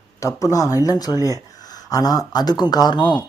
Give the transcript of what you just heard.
தப்பு தான், நான் இல்லைன்னு சொல்லலையே. ஆனால் அதுக்கும் காரணம்.